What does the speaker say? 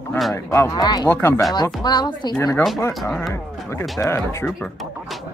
All right. Well, we'll come back. You're gonna go for it? All right. Look at that, a trooper.